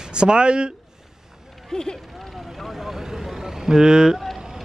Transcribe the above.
Smile. ये।